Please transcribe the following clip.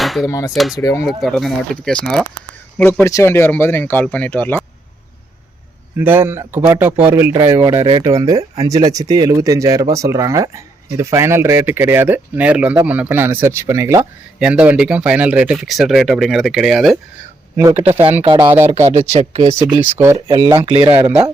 அனைத்து விதமான sales video உங்களுக்கு தொடர்ந்து நோட்டிஃபிகேஷன் வரும். உங்களுக்கு பிடிச்ச வண்டி வரும்போது நீங்கள் கால் பண்ணிட்டு வரலாம். இந்த Kubota 4 wheel டிரைவோட rate வந்து 5,75,000 ரூபாய் சொல்கிறாங்க. இது ஃபைனல் ரேட்டு கிடையாது. நேரில் வந்தால் முன்ன பின்ன அனுசரித்து பண்ணிக்கலாம். எந்த வண்டிக்கும் final rate, fixed rate அப்படிங்கிறது கிடையாது. உங்கள்கிட்ட PAN card, Aadhaar card, cheque, CIBIL score எல்லாம் கிளியராக இருந்தால்.